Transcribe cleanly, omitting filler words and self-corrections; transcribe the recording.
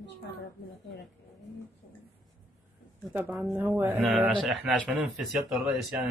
مش عارفة ربنا خيرك. وطبعا هو إحنا عشمانين في سيادة الرئيس يعني.